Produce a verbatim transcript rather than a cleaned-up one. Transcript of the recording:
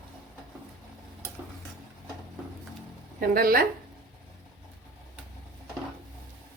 കണ്ടല്ലേ?